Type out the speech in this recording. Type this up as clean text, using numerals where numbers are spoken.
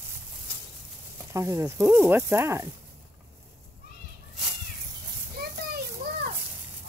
Tasha says, ooh, what's that? Pepe, look!